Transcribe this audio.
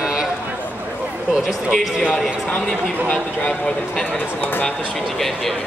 Cool, just to gauge the audience, how many people had to drive more than 10 minutes along Bathurst Street to get here?